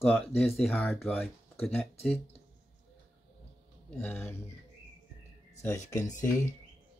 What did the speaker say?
There's the hard drive connected. So as you can see.